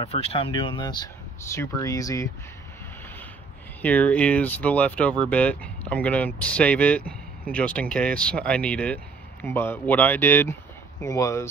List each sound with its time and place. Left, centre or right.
0.0 s speech: left
3.8 s speech: centre